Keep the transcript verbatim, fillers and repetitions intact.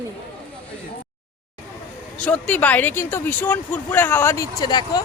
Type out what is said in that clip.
সত্যি বাইরে কিন্তু ভীষণ ফুরফুরে হাওয়া দিচ্ছে, দেখো।